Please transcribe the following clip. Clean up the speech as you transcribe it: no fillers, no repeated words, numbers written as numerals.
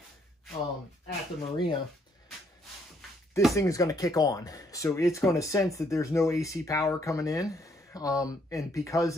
at the marina, this thing is going to kick on. So it's going to sense that there's no AC power coming in. And because